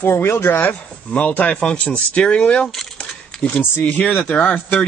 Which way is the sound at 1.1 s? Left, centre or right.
Left.